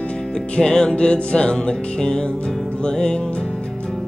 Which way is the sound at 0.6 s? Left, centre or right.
Centre.